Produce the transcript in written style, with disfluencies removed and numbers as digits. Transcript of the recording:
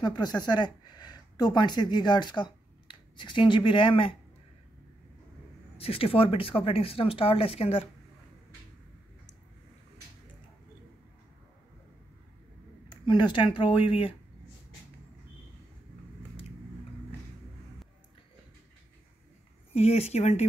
में प्रोसेसर है 2.6 गीगाहर्ट्ज़ का, 16 GB RAM है, 64 बिट इसका operating system installed है इसके अंदर। विंडोज़ 10 प्रो हुई हुई है। ये इसकी 1 TB।